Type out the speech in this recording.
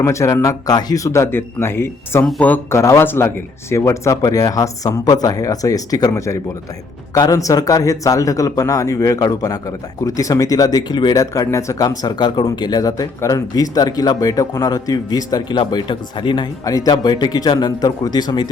कर्मचाऱ्यांना काही सुद्धा देत नाही. संप करावाच लागेल, शेवटचा पर्याय हा संपच आहे, असं ST कर्मचारी बोलत आहेत. कारण सरकार हे चालढकलपणा आणि वेळ काढूपणा करत आहे. कृती समितीला देखील वेड्यात काढण्याचं काम सरकारकडून केलं जात आहे. कारण 20 तारखेला बैठक होणार होती, 20 तारखेला बैठक झाली नाही आणि त्या बैठकीच्या नंतर कृती समिती.